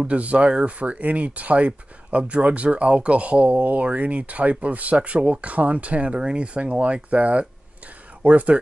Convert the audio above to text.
Desire for any type of drugs or alcohol or any type of sexual content or anything like that, or if they're